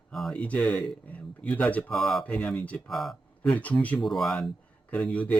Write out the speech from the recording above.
이제 유다 지파와 베냐민 지파를 중심으로 한 그런 유대.